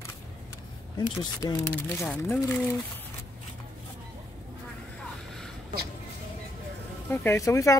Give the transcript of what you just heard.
Interesting. They got noodles. Okay, so we found